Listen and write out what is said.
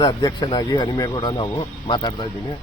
ಅಧ್ಯಕ್ಷನಾಗಿ ಹನುಮೇಗೌಡ ನಾವು ಮಾತಾಡ್ತಾ ಇದ್ದೀನಿ.